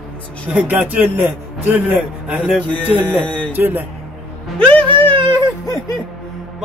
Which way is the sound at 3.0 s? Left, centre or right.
Centre.